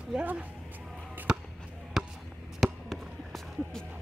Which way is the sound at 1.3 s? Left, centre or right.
Centre.